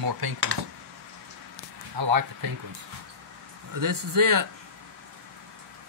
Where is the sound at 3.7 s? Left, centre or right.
Right.